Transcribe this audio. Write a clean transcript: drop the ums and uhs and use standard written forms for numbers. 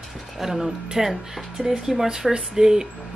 I don't know, 10. Today's Kemar's first day.